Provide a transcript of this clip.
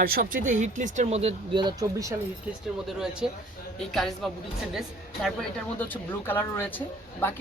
আর সবচেয়ে হিট লিস্টের মধ্যে 2024 সালে হিট লিস্টের মধ্যে রয়েছে এই কারিজমা বুটিক্সের ড্রেস। তারপর এটার মধ্যে হচ্ছে ব্লু কালারও রয়েছে। বাকি।